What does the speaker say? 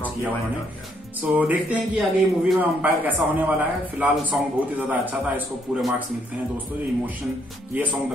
किया उन्होंने। सो देखते हैं कि आगे मूवी में अंपायर कैसा होने वाला है। फिलहाल सॉन्ग बहुत ही ज्यादा अच्छा था, इसको पूरे मार्क्स मिलते हैं दोस्तों। जो इमोशन ये सॉन्ग।